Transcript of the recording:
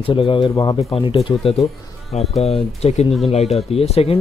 लगा, अगर वहाँ पे पानी टच होता है तो आपका check engine light आती है। सेकंड।